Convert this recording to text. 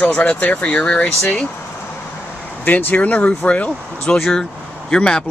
Controls right up there for your rear AC. Vents here in the roof rail, as well as your map.